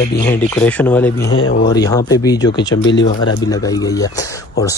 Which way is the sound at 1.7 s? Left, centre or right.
Centre.